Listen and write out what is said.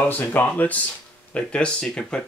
Gloves and gauntlets like this, so you can put